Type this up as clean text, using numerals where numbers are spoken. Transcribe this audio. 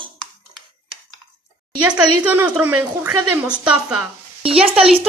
Y ya está listo nuestro menjurje de mostaza. Y ya está listo.